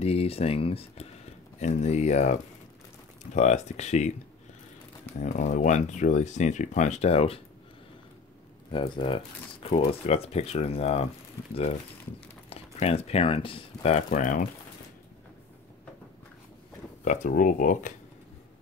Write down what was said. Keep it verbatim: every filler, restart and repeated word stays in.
These things in the uh, plastic sheet, and only one really seems to be punched out. That's uh, it's cool. It's got the picture in the, the transparent background. Got the rule book.